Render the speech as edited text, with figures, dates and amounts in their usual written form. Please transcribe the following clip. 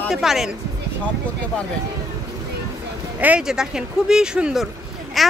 পারেন, সব করতে পারবেন। এই যে দেখেন খুবই সুন্দর।